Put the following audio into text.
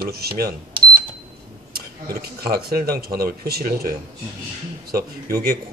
눌러주시면 이렇게 각 셀당 전압을 표시를 해줘요. 그래서 요게.